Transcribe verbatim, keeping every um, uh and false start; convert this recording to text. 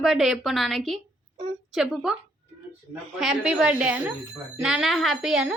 Birthday చెప్పు నాన్నకి, చెప్పు పో. హ్యాపీ బర్త్డే అను నాన్న, హ్యాపీ అను.